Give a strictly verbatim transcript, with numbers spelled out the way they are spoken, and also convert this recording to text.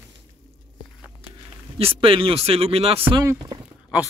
Espelhinho sem iluminação.